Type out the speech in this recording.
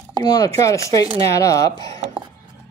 You want to try to straighten that up.